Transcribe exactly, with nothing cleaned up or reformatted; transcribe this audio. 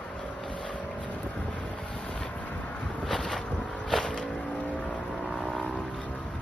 (no speech)